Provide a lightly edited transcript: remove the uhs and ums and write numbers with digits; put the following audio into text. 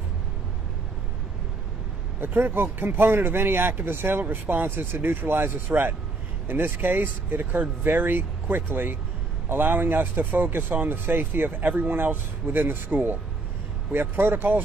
A critical component of any active assailant response is to neutralize a threat. In this case, it occurred very quickly, allowing us to focus on the safety of everyone else within the school. We have protocols.